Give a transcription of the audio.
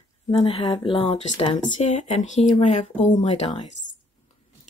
And then I have larger stamps here, and here I have all my dies.